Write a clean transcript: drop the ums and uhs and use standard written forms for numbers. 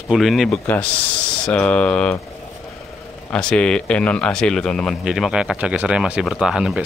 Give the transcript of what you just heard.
10 ini bekas AC, non AC loh teman-teman. Jadi makanya kaca gesernya masih bertahan sampai